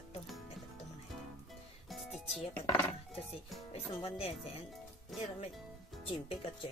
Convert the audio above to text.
洞，一個洞來的，自己起一個洞，就是為什麼呢？這樣，你諗咩準備個嘴。